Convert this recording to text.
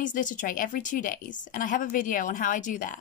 Litter tray every 2 days, and I have a video on how I do that.